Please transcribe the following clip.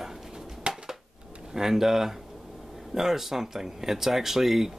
And notice something. It's actually